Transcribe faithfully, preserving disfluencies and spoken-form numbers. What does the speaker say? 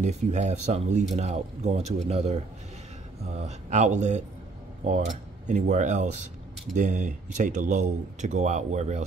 If you have something leaving out, going to another uh, outlet or anywhere else, then you take the load to go out wherever else.